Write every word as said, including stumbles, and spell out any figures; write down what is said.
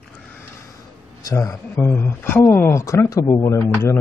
자, 그 파워 커넥터 부분의 문제는.